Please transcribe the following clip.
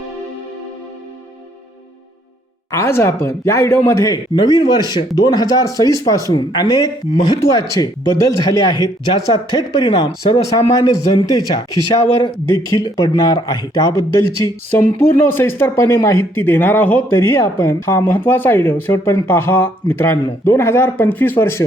आज आपण या व्हिडिओमध्ये नवीन वर्ष 2026 पासून अनेक महत्वाचे बदल झाले आहेत, ज्याचा थेट परिणाम सर्वसामान्य जनतेच्या खिशावर देखील पडणार आहे. त्याबद्दलची संपूर्ण सविस्तरपणे माहिती देणार आहोत. तरीही आपण हा महत्वाचा व्हिडिओ शेवटपर्यंत पहा. मित्रांनो, 2025 वर्ष.